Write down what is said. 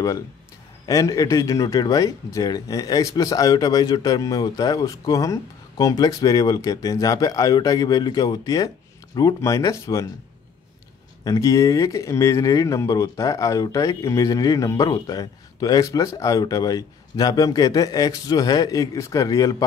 And it is denoted by z। X plus iota y जो term में होता है उसको हम कॉम्प्लेक्स वेरिएबल कहते हैं, जहाँ पे आयोटा की वैल्यू क्या होती है, √-1, यानी कि ये एक इमेजिनरी नंबर होता है, आयोटा एक इमेजिनरी नंबर होता है। तो x plus iota Y, जहाँ पे हम कहते हैं x जो है एक इसका रियल।